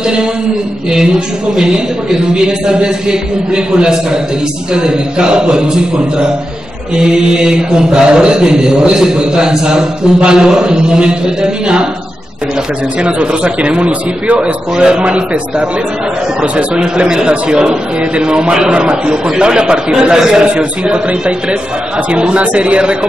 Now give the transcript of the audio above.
Tenemos mucho inconveniente porque son bienes tal vez que cumplen con las características del mercado, podemos encontrar compradores, vendedores, se puede transar un valor en un momento determinado. La presencia de nosotros aquí en el municipio es poder manifestarles el proceso de implementación del nuevo marco normativo contable a partir de la resolución 533, haciendo una serie de recomendaciones.